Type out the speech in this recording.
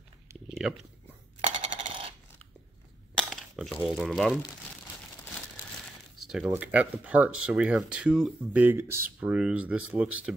Yep. Bunch of holes on the bottom. Let's take a look at the parts. So we have two big sprues. This looks to